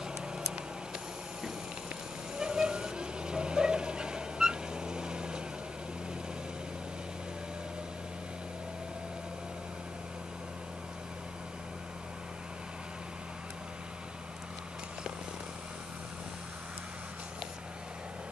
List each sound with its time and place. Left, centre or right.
2.3 s vehicle: centre